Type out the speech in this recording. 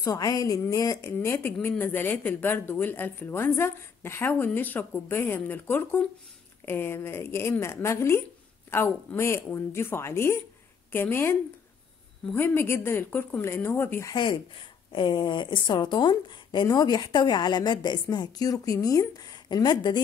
السعال الناتج من نزلات البرد والانفلونزا. نحاول نشرب كوباية من الكركم، يا اما مغلي أو ماء ونضيفه عليه. كمان مهم جدا الكركم لأن هو بيحارب السرطان، لأن هو بيحتوي على مادة اسمها كيوركومين. المادة دي.